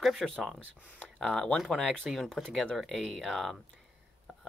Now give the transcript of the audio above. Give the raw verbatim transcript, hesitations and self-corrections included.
Scripture songs. Uh, at one point, I actually even put together a um,